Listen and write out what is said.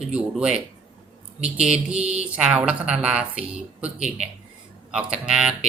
อยู่ด้วย มีเกณฑ์ที่ชาวลัคนาราศีพฤษภเองเนี่ย ออกจากงานเปลี่ยน